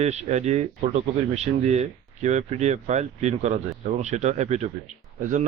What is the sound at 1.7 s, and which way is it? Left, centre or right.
Speech, right.